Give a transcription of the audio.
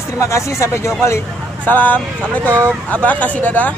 Terima kasih, sampai jumpa kembali. Salam, assalamualaikum. Abah kasih dadah.